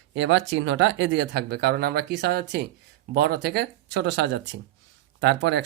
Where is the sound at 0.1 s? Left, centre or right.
Right.